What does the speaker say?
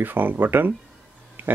Found button.